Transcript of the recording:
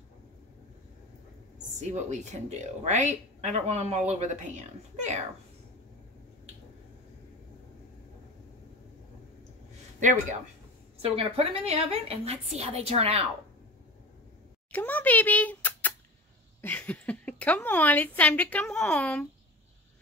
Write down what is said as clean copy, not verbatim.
See what we can do, right? I don't want them all over the pan. There. There we go. So we're going to put them in the oven and let's see how they turn out. Come on, baby. Come on, it's time to come home.